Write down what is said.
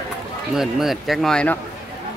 มืดๆ จักหน่อยเนาะ